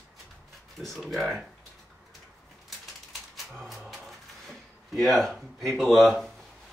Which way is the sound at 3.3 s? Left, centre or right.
Centre.